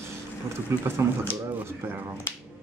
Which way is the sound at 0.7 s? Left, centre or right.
Right.